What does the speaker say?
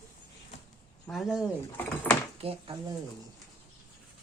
มาเลย แกะกันเลย